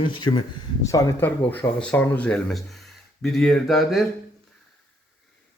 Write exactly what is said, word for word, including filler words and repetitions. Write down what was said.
Kimi sanitar qovşağı, sanuzelimiz bir yerdədir.